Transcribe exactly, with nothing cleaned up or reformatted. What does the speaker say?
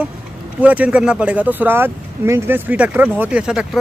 पूरा चेंज करना पड़ेगा। तो स्वराज maintenance free tractor बहुत ही अच्छा ट्रैक्टर।